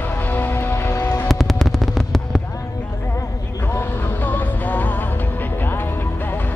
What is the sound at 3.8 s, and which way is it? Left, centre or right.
Music, left.